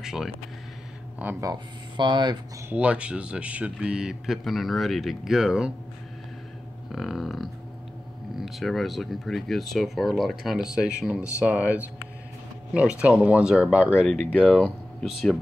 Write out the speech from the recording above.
Actually, I have about 5 clutches that should be pipping and ready to go. So everybody's looking pretty good so far. A lot of condensation on the sides. I was telling the ones that are about ready to go. You'll see a